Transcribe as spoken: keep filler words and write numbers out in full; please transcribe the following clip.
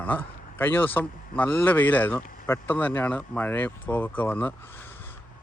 ആണ്. കഴിഞ്ഞ ദിവസം നല്ല വെയിലായിരുന്നു. പെട്ടെന്ന് തന്നെയാണ് മഴയും ഫോഗൊക്കെ വന്ന്.